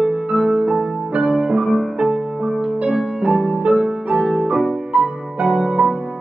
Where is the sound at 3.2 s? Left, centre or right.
Right.